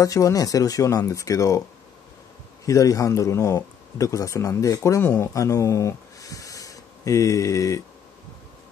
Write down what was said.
形はね、セルシオなんですけど、左ハンドルのレクサスなんで、これも、